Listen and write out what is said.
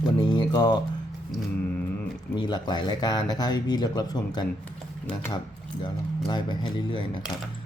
วันนี้ก็ มีหลากหลายรายการนะครับให้พี่เลือกรับชมกัน นะครับ เดี๋ยวเราไล่ไปให้เรื่อยๆนะครับ